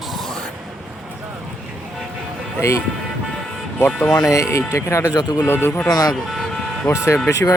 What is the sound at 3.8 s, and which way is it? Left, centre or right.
Speech, centre.